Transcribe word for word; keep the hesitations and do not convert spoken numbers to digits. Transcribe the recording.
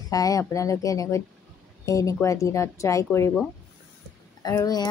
খাই আপোনালোকে এনেকৈ এনেকুৱা দিনত ট্ৰাই কৰিব। আৰু এয়া।